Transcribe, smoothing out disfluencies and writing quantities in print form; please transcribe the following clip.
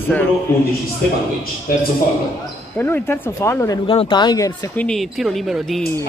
Numero 11 Stevanovic, terzo fallo. Per lui il terzo fallo del Lugano Tigers, quindi tiro libero di